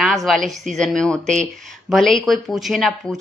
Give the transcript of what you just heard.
वाले सीज़न में होते, भले ही कोई पूछे ना पूछे।